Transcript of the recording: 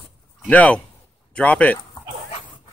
No. Drop it.